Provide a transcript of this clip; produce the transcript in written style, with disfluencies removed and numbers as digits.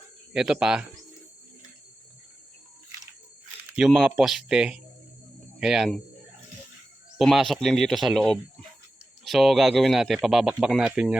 Ito pa, yung mga poste, ayan, pumasok din dito sa loob. So gagawin natin, pababakbak natin.